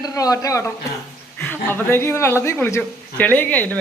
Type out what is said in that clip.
ഒറ്റ ഓട്ടം. അപ്പത്തേക്ക് ഇത് വെള്ളത്തിൽ കുളിച്ചു, ചെളിയൊക്കെ അതിന്റെ.